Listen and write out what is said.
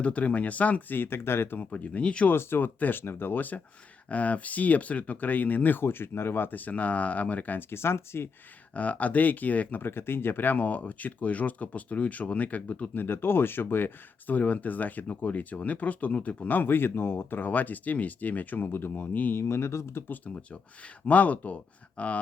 Дотримання санкцій і так далі, тому подібне. Нічого з цього теж не вдалося. Всі абсолютно країни не хочуть нариватися на американські санкції, а деякі, як, наприклад, Індія, прямо чітко і жорстко постулюють, що вони как би тут не для того, щоб створювати західну коаліцію. Вони просто, ну, типу, нам вигідно торгувати з тими і з тими, а чому ми будемо? Ні, ми не допустимо цього. Мало того,